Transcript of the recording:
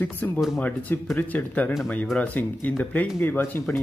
சிக்ஸும் போருமா அடிச்சு பிரிச்சு எடுத்தாரு நம்ம யுவராஜ் சிங். இந்த பிளேயிங்கை வாட்சிங் பண்ணி.